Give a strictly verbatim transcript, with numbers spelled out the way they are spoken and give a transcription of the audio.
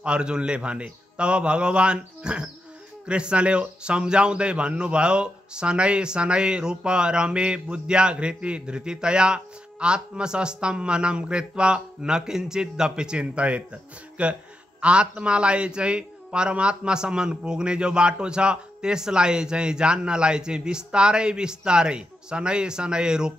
अर्जुनले भने। तब भगवान कृष्णले सम्झाउँदै भन्नुभयो, शनै शनै रूप रमे बुद्ध्या घृति धृतितया आत्मसस्थम मनम कृत्वा न किञ्चिदपि चिन्तयेत। आत्मालाई चाहिँ परमात्मासम्म पुग्ने जो बाटो छ त्यसलाई चाहिँ जान्नलाई चाहिँ बिस्तारै बिस्तारै शनै शनै रूप।